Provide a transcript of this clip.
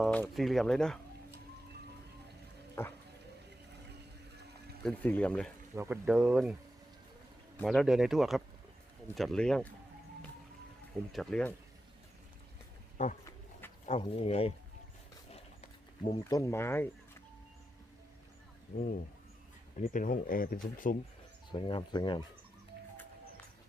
สี่เหลี่ยมเลยนะ อ่ะ เป็นสี่เหลี่ยมเลย เราก็เดิน มาแล้วเดินในทั่วครับ มุมจัดเลี้ยง มุมจัดเลี้ยง อ้าว อ้าวนี่ไง มุมต้นไม้ อันนี้เป็นห้องแอร์เป็นซุ้มๆ สวยงามสวยงาม